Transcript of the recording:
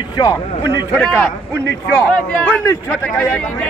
1900 টাকা, 1900, 1900 টাকা। এক।